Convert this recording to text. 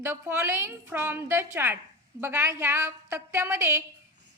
The following from the chart. बघा, ह्या तक्त्यामध्ये.